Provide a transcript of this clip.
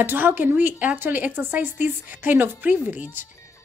But how can we actually exercise this kind of privilege?